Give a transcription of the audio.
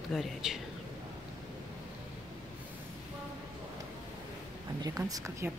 Горячая. Американцы, как я